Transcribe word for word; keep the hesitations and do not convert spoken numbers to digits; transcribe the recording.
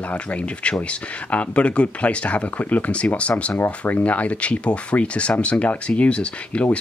Large range of choice, uh, but a good place to have a quick look and see what Samsung are offering, uh, either cheap or free to Samsung Galaxy users. You'll always